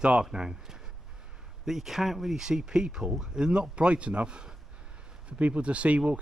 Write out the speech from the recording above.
Dark now that you can't really see people. It's not bright enough for people to see walking.